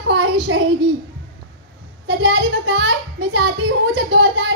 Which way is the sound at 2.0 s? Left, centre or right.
Right.